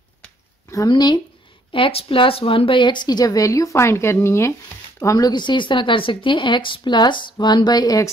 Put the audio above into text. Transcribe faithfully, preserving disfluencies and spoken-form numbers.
हमने x plus one by x की जब वैल्यू फाइंड करनी है तो हम लोग इसे इस तरह कर सकते हैं x plus one by x।